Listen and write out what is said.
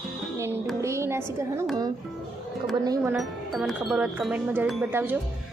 ને ડુંગળી નાસી કરવાનું, હા, ખબર નહીં મને. તમને ખબર હોય તો કમેન્ટમાં જરૂર બતાવજો.